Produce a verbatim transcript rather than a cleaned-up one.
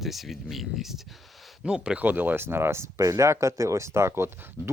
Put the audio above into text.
Відмінність. Ну, приходилось не раз пилякати ось так от.